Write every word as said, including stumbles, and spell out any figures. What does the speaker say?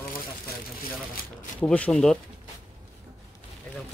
খুবই সুন্দর।